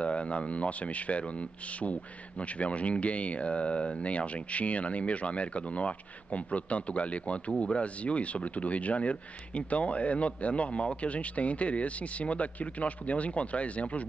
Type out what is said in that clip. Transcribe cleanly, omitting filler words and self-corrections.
No nosso hemisfério sul não tivemos ninguém, nem a Argentina, nem mesmo a América do Norte, comprou tanto o Gallet quanto o Brasil e, sobretudo, o Rio de Janeiro. Então, é normal que a gente tenha interesse em cima daquilo que nós podemos encontrar exemplos.